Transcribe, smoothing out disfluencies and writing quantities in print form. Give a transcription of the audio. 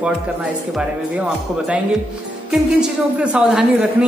Report करना है, इसके बारे में भी हम आपको बताएंगे। किन किन चीजों की सावधानी रखनी।